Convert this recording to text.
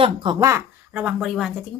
ของว่าระวังบริวารจะทิ้ง